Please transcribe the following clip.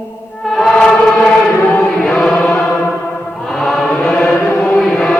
Alleluja, alleluja.